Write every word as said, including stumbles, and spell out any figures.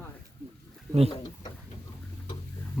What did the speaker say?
นี่